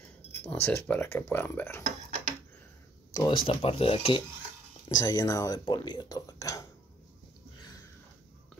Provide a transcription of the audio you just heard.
Entonces, para que puedan ver, toda esta parte de aquí se ha llenado de polvillo todo acá.